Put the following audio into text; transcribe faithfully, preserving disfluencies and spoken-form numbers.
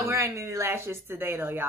Wearing any lashes today though, y'all.